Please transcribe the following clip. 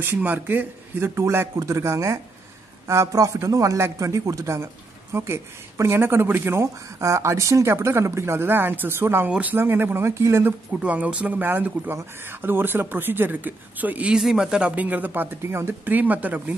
Question mark. இது 2 லேக் கொடுத்துருக்காங்க. Profit வந்து 1,20,000 கொடுத்துட்டாங்க. ஓகே, இப்போ நீங்கள் என்ன கண்டுபிடிக்கணும்? அடிஷனல் கேபிட்டல் கண்டுபிடிக்கணும். அதுதான் ஆன்சர். ஸோ நான் ஒரு சிலவங்க என்ன பண்ணுவாங்க, கீழேருந்து கூட்டுவாங்க, ஒரு சிலவங்க மேலேருந்து கூட்டுவாங்க. அது ஒரு சில ப்ரொசீஜர் இருக்குது. So easy method அப்படிங்கிறத பார்த்துட்டீங்க வந்து ட்ரீ மெத்தட் அப்படின்னு.